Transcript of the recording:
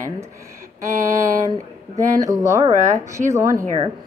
And then Laura, she's on here.